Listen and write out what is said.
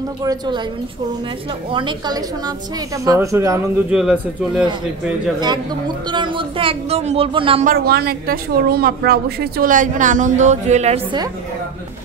করে চলে আসবেন শোরুমে, আসলে অনেক কালেকশন আছে। এটা সরাসরি আনন্দ জুয়েলার্সে চলে আসলে পেয়ে যাবেন। একদম উত্তরার মধ্যে একদম বলবো নাম্বার 1 একটা শোরুম, আপনারা অবশ্যই চলে আসবেন আনন্দ জুয়েলার্সে।